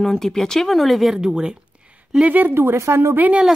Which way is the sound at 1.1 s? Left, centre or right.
Centre.